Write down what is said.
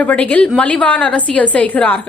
வழியில் மலிவான அரசியல் செய்கிறார்கள்.